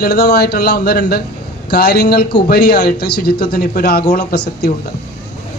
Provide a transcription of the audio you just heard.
ലളിതമായിട്ടുള്ള ഒന്ന് രണ്ട് കാര്യങ്ങൾക്കുപരിയായിട്ട് ശുചിത്വത്തിന് ഇപ്പോൾ ഒരു ആഗോള പ്രസക്തിയുണ്ട്.